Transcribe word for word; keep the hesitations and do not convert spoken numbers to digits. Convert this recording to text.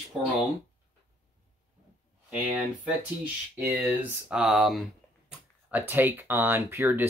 Pour Homme. And Fetiche is um, a take on Pure